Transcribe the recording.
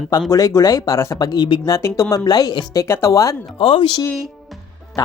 Panggulay-gulay para sa pag-ibig nating tumamlay, este katawan, oshi!